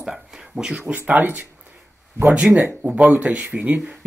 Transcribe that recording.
Musisz ustalić godzinę uboju tej świni.